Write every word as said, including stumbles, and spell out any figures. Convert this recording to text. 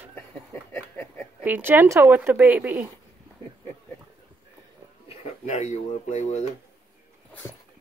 Be gentle with the baby. Now you wanna play with her?